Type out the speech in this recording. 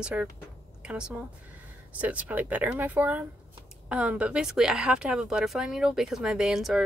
Are kind of small, so it's probably better in my forearm. But basically I have to have a butterfly needle because my veins are